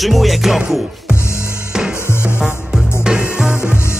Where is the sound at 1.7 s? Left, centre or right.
Centre.